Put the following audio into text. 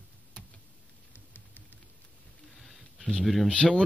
Разберемся. Вот.